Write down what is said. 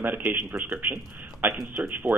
Medication prescription. I can search for